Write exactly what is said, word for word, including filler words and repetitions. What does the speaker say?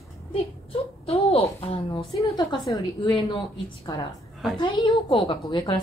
で、ちょっとあの背の高さより上の位置から、はい。まあ、太陽光がこう上から。